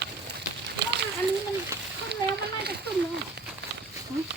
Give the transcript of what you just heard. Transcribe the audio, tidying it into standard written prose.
ว่าอันนี้มันขึ้นแล้วมันน่าจะขึ้นแล้ว